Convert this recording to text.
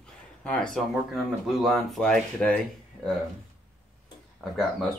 Alright, so I'm working on the Blueline flag today. I've got most